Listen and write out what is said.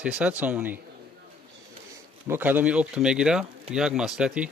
300 сомонӣ. Бо кадоми оптом мегира, як маслиҳати.